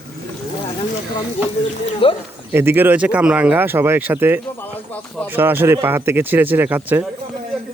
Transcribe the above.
এদিকে রয়েছে কামরাঙ্গা, সবাই একসাথে সরাসরি পাহাড় থেকে ছিঁড়ে ছিঁড়ে খাচ্ছে।